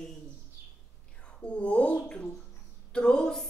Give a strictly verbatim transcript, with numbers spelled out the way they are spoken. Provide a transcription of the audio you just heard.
O outro trouxe.